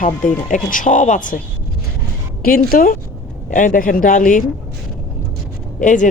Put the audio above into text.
হাত দিই না, এখন সব আছে। কিন্তু এই দেখেন ডালিম, এই যে।